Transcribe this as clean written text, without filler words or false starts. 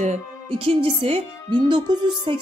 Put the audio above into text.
İkincisi 1980.